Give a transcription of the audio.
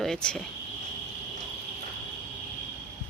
রয়েছে।